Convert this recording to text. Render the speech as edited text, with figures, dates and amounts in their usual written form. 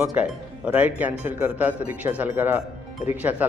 काय, ride cancel करताच रिक्षा चालकाला.